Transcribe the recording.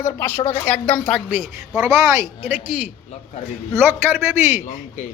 500 টাকা একদম থাকবে। বড় ভাই, এটা কি? লক্ষার বেবি। লক্ষার বেবি।